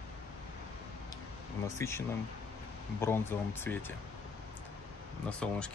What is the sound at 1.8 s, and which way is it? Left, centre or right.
Speech, centre.